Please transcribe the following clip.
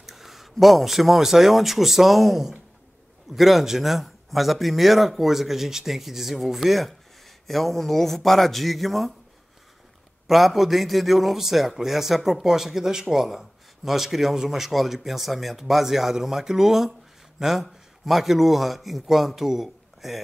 Bom, Simão, isso aí é uma discussão grande, né? Mas a primeira coisa que a gente tem que desenvolver é um novo paradigma para poder entender o novo século. E essa é a proposta aqui da escola. Nós criamos uma escola de pensamento baseada no McLuhan, né? McLuhan, enquanto